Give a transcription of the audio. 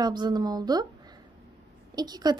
Trabzanım oldu. 2 kat.